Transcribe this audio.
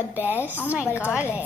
The best. Oh my god, okay.